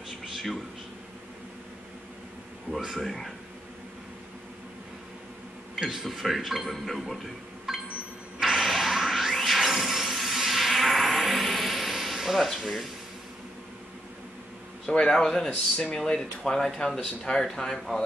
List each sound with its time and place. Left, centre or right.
0.3 s a sound: centre
2.8 s a man's voice: centre
5.8 s a man's voice: centre
7.7 s a sound: centre
12.5 s a man's voice: centre
14.9 s a man's voice: centre